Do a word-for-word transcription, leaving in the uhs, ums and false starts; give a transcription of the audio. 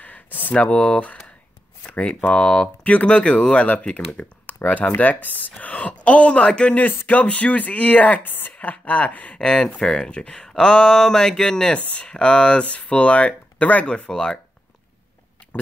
Snubbull, Great Ball, Pyukumuku. Ooh, I love Pyukumuku. Rotom Dex. Oh my goodness, Gumshoos E X! And Fairy Energy. Oh my goodness. Uh, it's full art. The regular full art.